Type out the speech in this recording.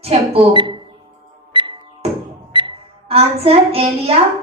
చెప్పు. ఆన్సర్ ఏలియా.